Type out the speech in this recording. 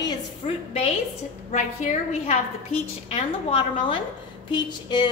Is fruit-based. Right here we have the peach and the watermelon. Peach is